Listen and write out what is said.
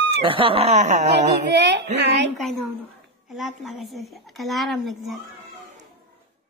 ঢুকাই দাও, খেলাত লাগাইছে, খেলা আরাম লাগছে।